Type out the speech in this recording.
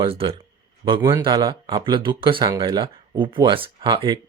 धर. भगवंताला आपलं दुःख सांगायला उपवास हा एक.